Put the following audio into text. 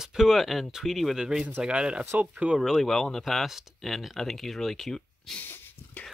Pua and Tweety were the reasons I got it. I've sold Pua really well in the past, and I think he's really cute.